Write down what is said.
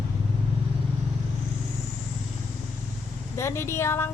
เดินดีๆระวัง